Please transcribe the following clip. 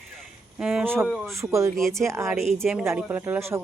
সব শুকোতে দিয়েছে। আর এই যে আমি দাঁড়িপাল্লা টালা সব।